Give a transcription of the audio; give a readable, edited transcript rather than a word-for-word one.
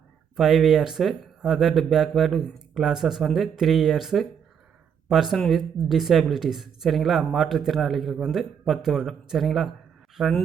5 years, other backward classes வந்து 3 years, person with disabilities, சரிங்களா, மாற்றுத்திறனாளிகளுக்கு வந்து 10 வருடம், சரிங்களா. ரெண்டு.